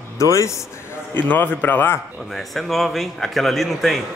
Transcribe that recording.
2 e 9 pra lá. Mano, essa é nova, hein? Aquela ali não tem?